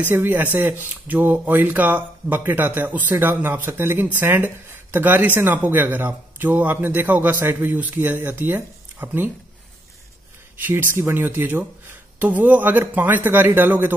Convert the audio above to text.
से भी ऐसे जो ऑयल का बकेट आता है उससे नाप सकते हैं, लेकिन सैंड तगारी से नापोगे अगर आप, जो आपने देखा होगा साइड पे यूज की जाती है, अपनी शीट्स की बनी होती है जो, तो वो अगर 5 तगारी डालोगे तो।